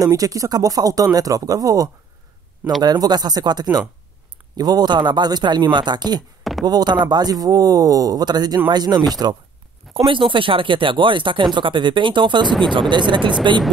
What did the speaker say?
Dinamite aqui, só acabou faltando, né, tropa? Agora eu vou... Não, galera, não vou gastar C4 aqui, não. Eu vou voltar lá na base, vou esperar ele me matar aqui. Vou voltar na base e vou trazer mais dinamite, tropa. Como eles não fecharam aqui até agora, eles tá querendo trocar PVP, então eu vou fazer o seguinte, tropa. Daí será aqueles play.